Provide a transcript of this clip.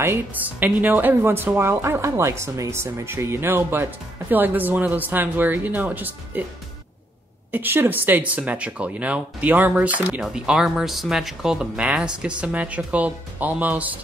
And you know, every once in a while, I like some asymmetry, you know, but I feel like this is one of those times where, you know, it should have stayed symmetrical, you know? The armor's symmetrical, the mask is symmetrical, almost.